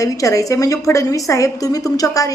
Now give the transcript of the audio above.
विचारायचं म्हणजे फडणवीस साहेब, तुम्ही तुमच्या कार्य.